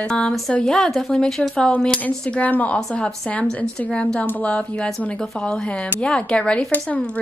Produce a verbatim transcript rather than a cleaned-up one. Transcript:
Um, so yeah, definitely make sure to follow me on Instagram. I'll also have Sam's Instagram down below if you guys want to go follow him. Yeah, get ready for some